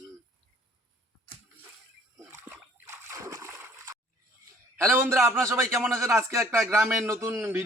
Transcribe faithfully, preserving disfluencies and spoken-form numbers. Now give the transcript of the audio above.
Hello বন্ধুরা, আপনারা সবাই কেমন আছেন? আজকে একটা গ্রামের নতুন।